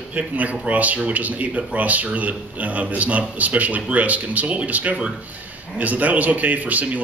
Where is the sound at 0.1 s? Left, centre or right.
Right.